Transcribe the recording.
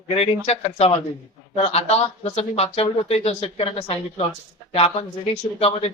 ग्रेडिंगच्या खर्चामध्ये. तर आता जसं मी मागच्या व्हिडिओत शेतकऱ्यांना सांगितलं होतं की आपण ग्रेडिंग शुल्कामध्ये.